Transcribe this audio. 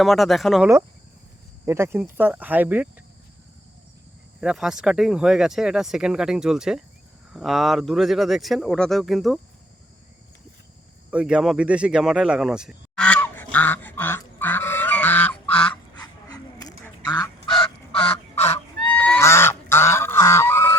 গ্যামাটা দেখানো হলো, এটা কিন্তু তার হাইব্রিড। এটা ফার্স্ট কাটিং হয়ে গেছে, এটা সেকেন্ড কাটিং চলছে। আর দূরে যেটা দেখছেন ওটাতেও কিন্তু ওই গ্যামা, বিদেশি গ্যামাটাই লাগানো আছে।